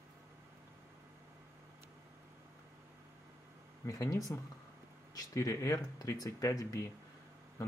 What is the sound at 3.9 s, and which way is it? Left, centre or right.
Speech, left.